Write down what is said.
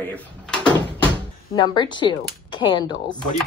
Number 2, candles. What do you